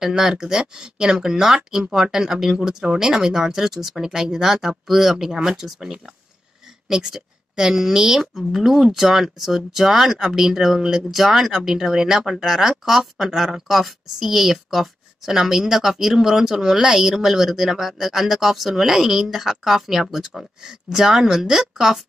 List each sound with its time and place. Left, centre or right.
0.0 s speech: centre
6.9 s speech: centre